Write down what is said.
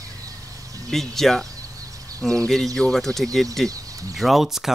Bijja mu ngeri gy'oba totegedde. Droughts.